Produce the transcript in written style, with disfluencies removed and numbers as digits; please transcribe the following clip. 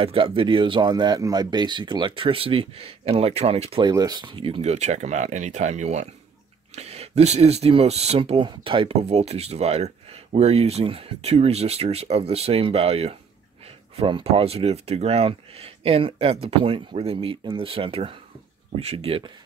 I've got videos on that in my basic electricity and electronics playlist. You can go check them out anytime you want. This is the most simple type of voltage divider. We are using two resistors of the same value from positive to ground, and at the point where they meet in the center, we should get